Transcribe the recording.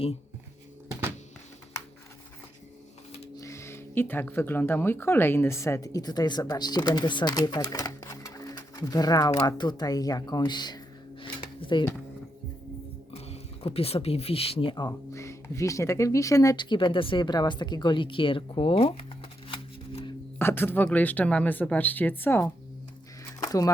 I tak wygląda mój kolejny set. I tutaj zobaczcie, będę sobie tak brała tutaj jakąś, tutaj kupię sobie wiśnie, o. Wiśnie, takie wisieneczki będę sobie brała z takiego likierku. A tu w ogóle jeszcze mamy, zobaczcie co. Tu